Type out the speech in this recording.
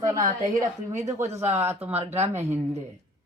না, হিরা তুমি তো কইতেছ তোমার গ্রামে হিন্দে।